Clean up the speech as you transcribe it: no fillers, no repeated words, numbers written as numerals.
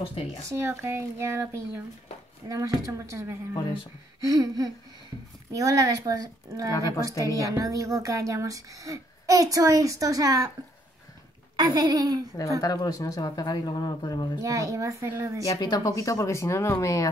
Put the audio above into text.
Repostería. Sí, ok, ya lo pillo. Lo hemos hecho muchas veces. Por eso. Digo la repostería, no digo que hayamos hecho esto, o sea, hacer esto. Levántalo porque si no se va a pegar y luego no lo podremos despegar. Ya, iba a hacerlo después. Y aprieta un poquito porque si no, no me